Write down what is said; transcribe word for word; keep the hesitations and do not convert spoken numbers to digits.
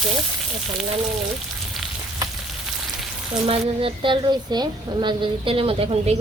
এখন নামিয়ে নিই। তো মাছ ভাজার তেল রয়েছে, ওই মাছ ভাজার তেলের মধ্যে এখন বেগুন।